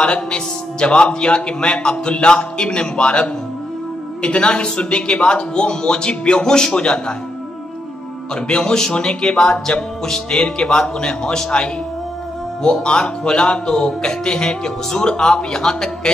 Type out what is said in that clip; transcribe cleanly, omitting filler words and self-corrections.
मुबारक ने जवाब दिया कि मैं अब्दुल्लाह इब्न मुबारक हूँ। इतना ही सुनने के बाद वो मोजी बेहोश हो जाता है और बेहोश होने के बाद जब कुछ देर के बाद उन्हें होश आई, वो आंख खोला तो कहते हैं कि हुजूर आप यहाँ तक।